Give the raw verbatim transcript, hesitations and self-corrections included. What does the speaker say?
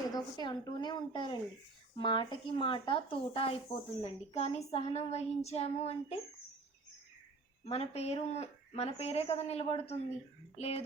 ఏదో ఒకటి అంటూనే ఉంటారండి. మాటకి మాట తూటా అయిపోతుందండి. కానీ సహనం వహించాము అంటే మన పేరు మన పేరే కదా నిలబడుతుంది. లేదు.